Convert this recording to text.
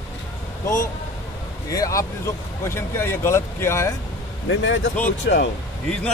तो ये आपने जो क्वेश्चन किया, ये गलत किया है। नहीं, मैं जस्ट पूछ रहा हूँ। He is not.